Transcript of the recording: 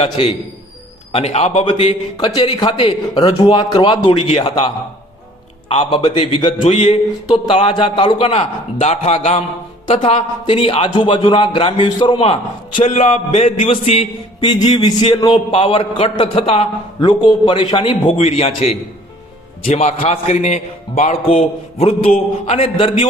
છે અને આ બાબતે કચેરી ખાતે રજૂઆત કરવા દોડી ગયા હતા. આ બાબતે વિગત જોઈએ તો તળાજા તાલુકાના દાઠા ગામ તથા તેની આજુબાજુના ગ્રામ્ય વિસ્તારોમાં છેલ્લા 2 દિવસથી પીજીવીસીએલનો પાવર કટ થતા લોકો પરેશાની ભોગવી રહ્યા છે, જેમાં ખાસ કરીને બાળકો, વૃદ્ધો અને દર્દીઓ.